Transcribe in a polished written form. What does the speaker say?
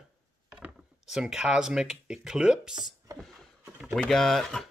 Some Cosmic Eclipse. We got